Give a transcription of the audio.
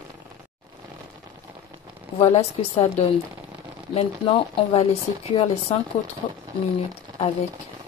Voilà ce que ça donne. Maintenant, on va laisser cuire les 5 autres minutes avec.